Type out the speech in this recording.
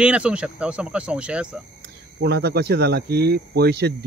आसूंक शकता असो म्हाका संशय आसा. पूण आतां कशें जालां की पयशे.